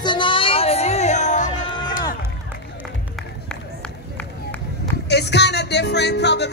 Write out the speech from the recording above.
Tonight. It's kind of different, probably.